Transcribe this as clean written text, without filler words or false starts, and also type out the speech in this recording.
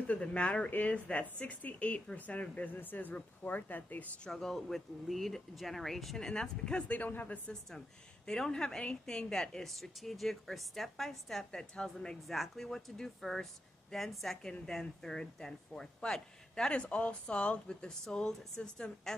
Truth of the matter is that 68% of businesses report that they struggle with lead generation, and that's because they don't have a system. They don't have anything that is strategic or step-by-step that tells them exactly what to do first, then second, then third, then fourth. But that is all solved with the Sold system,